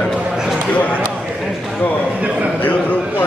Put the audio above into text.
El otro.